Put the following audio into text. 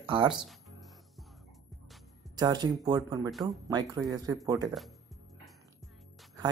Hours. Charging port ಬಂದುಬಿಟ್ಟು micro USB port ಇದೆ.